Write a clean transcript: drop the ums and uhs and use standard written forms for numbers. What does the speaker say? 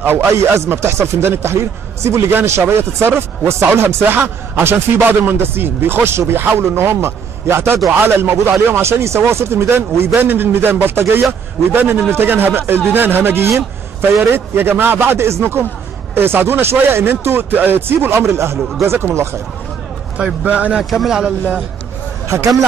أو اي أزمة بتحصل في ميدان التحرير، سيبوا اللجان الشعبية تتصرف، وسعوا لها مساحة، عشان في بعض المندسين بيخشوا بيحاولوا ان هم يعتدوا على المقبوض عليهم عشان يسووا صوره الميدان ويبان ان الميدان بلطجيه ويبان ان الميدان همجيين. فيا ريت يا جماعة بعد اذنكم ساعدونا شوية ان انتوا تسيبوا الأمر لأهله. جزاكم الله خير. طيب أنا هكمل.